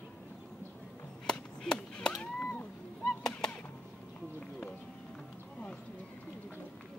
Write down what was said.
Что за дела? Классные такие ребятки.